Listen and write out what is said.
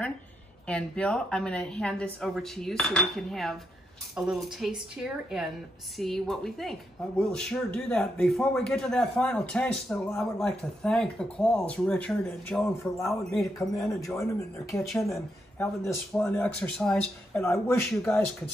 And Bill, I'm going to hand this over to you so we can have a little taste here and see what we think. I will sure do that. Before we get to that final taste, though, I would like to thank the Qualls, Richard and Joan, for allowing me to come in and join them in their kitchen and having this fun exercise. And I wish you guys could